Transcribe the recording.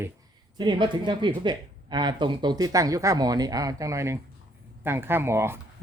ที่นี่มาถึงทางพี่คุณเด็ตรงที่ตั้งอยู่ข้าหมอนี่เอาจังหน่อยหนึ่ง ตั้งข้าหมอ